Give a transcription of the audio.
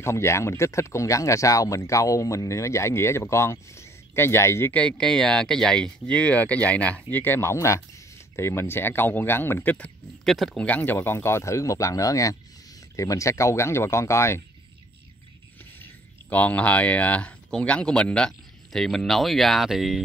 Không dạng mình kích thích con rắn ra sao, mình câu mình mới giải nghĩa cho bà con. Cái dày với cái dày với cái dày nè, với cái mỏng nè, thì mình sẽ câu con rắn, mình kích thích con rắn cho bà con coi thử một lần nữa nha. Thì mình sẽ câu rắn cho bà con coi. Còn hồi con rắn của mình đó thì mình nói ra thì.